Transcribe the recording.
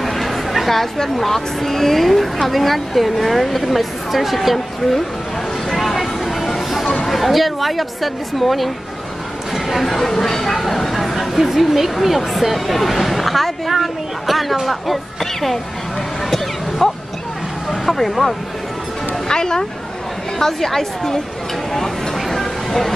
Guys, we're at Moxie having our dinner. Look at my sister, she came through. Jen, why are you upset this morning? Because you make me upset, Betty. Hi, baby. Mommy. Anala. Oh, cover your mouth. Isla, how's your iced tea?